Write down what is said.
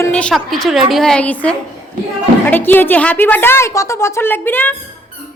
সব কিছু রেডি হয়ে গেছে। এটা কি হয়েছে? হ্যাপি বার্থডে, কত বছর লাগবি না?